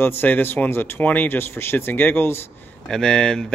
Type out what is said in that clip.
Let's say this one's a 20 just for shits and giggles, and then